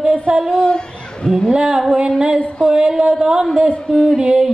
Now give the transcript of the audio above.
De salud y la buena escuela donde estudié.